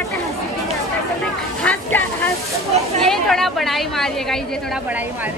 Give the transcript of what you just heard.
ये थोड़ा बड़ाई मारिए गाइस, ये थोड़ा बड़ाई मारिए।